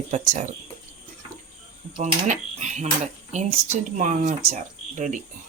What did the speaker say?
അച്ചാർ. അപ്പോൾ അങ്ങനെ നമ്മുടെ ഇൻസ്റ്റൻറ്റ് മാങ്ങ അച്ചാർ റെഡി.